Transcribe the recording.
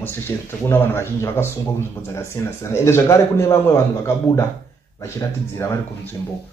Demonstrations, tiri kuona vanhu vazhinji vakasungwa kunzvimbo dzakasiyana siyana, ende zvakare kune vamwe vanhu vakabuda vachiratidzira vari kunzvimbo.